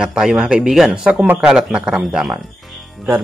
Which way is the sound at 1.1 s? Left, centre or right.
Right.